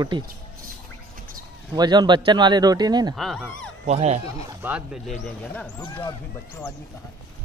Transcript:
रोटी, वो जो बच्चन वाली रोटी नहीं ना? हाँ हाँ, वो है। हम बाद में ले लेंगे ना, रुक जाओ, अभी बच्चों वाली कहाँ।